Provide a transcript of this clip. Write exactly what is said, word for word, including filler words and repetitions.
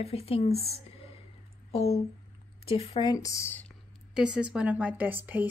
Everything's all different. This is one of my best pieces.